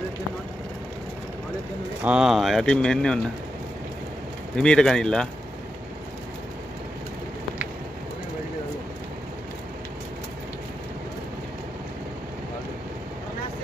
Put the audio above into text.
ආ යටින් මෙන්නේ ඔන්න. හිමීට ගනිල්ලා.